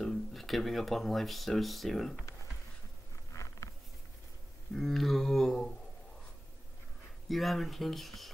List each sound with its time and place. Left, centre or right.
0.0 s speech: centre
3.3 s a sound: left
4.7 s speech: centre
7.2 s speech: centre